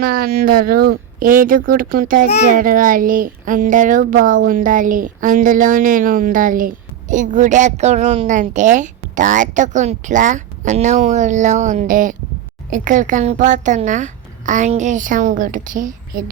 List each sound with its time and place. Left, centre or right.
0.0 s child singing: right